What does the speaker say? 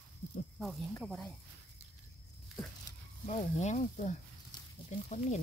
เว้าแฮงก็บ่ได้ เว้าแฮงตัว เป็นคนเห็น